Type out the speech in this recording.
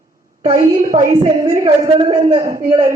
കയ്യിൽ പൈസ എന്തിനു കരുതണമെന്ന് നിങ്ങൾ.